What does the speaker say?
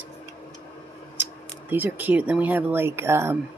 These are cute. Then we have like,